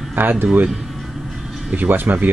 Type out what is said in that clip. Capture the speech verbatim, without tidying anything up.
I do it. If you watch my video.